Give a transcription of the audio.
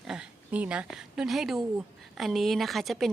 อ่ะนี่นะนุ่นให้ดูอันนี้นะคะจะเป็น